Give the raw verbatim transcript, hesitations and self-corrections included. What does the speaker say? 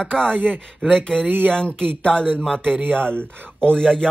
Calle le querían quitar el material o de allá.